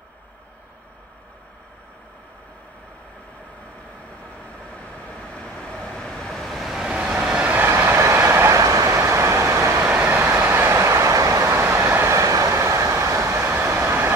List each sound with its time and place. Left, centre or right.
4.7 s vehicle: centre
7.5 s vehicle: right
9.8 s train: centre
10.3 s train: right